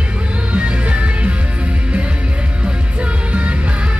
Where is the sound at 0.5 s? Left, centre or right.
Right.